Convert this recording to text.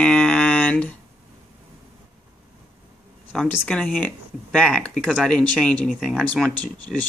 And so I'm just going to hit back because I didn't change anything. I just want to just